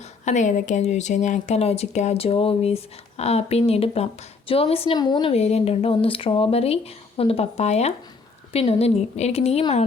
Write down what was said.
അത് ഏതൊക്കെയാണെന്ന് ചോദിച്ചു കഴിഞ്ഞാൽ അക്വാലോജിക്ക, ജോവിസ്, പിന്നീട് പ്ലം. ജോവിസിന് 3 വേരിയന്റ് ഉണ്ട്. ഒന്ന് സ്ട്രോബെറി, ഒന്ന് പപ്പായ, പിന്നെ ഒന്ന് നീം. എനിക്ക് നീമാണ്.